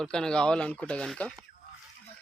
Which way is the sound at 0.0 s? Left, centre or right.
Centre.